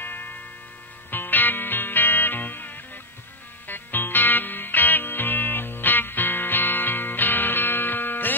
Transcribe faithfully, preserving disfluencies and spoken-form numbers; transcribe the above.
(no speech)